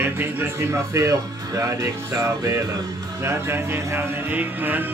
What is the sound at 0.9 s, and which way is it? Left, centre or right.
Speech, right.